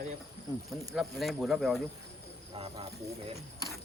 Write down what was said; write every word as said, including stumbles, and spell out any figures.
มันรับในบุญรับไปเอาอยู่ ปลาปลาปูไป